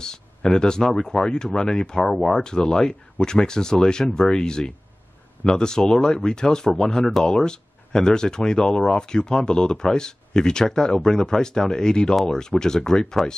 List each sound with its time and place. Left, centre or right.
0.0 s speech: centre
2.1 s speech: centre
2.4 s speech: centre